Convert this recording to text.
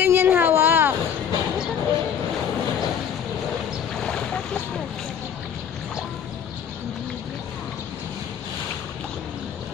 Ganyan hawak.